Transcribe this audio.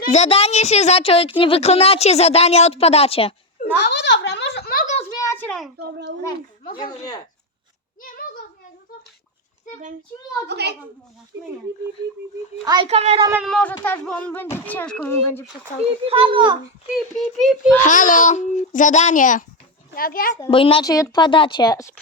Zadanie się zaczęło, jak nie wykonacie zadania, odpadacie. No bo dobra, mogą zmieniać rękę. Dobra, rękę. Mogą Nie no nie. Nie, mogą zmieniać, bo to ci młodzi mogą zmieniać, my nie. A i kameraman może też, bo on będzie ciężko mu będzie przez cały czas. Halo! Halo, zadanie, Jakie? bo inaczej odpadacie.